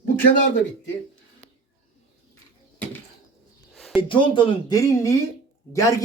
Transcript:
Bu kenar da bitti. Contanın derinliği gergin.